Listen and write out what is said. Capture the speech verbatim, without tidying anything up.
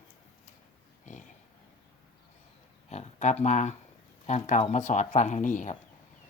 กลับมา ทางเก่ามาสอดฟังทางนี้ครับ